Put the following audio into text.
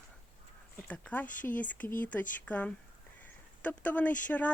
Отака ще є квіточка. Тобто вони ще